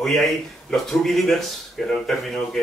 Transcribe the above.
Hoy hay los true believers, que era el término que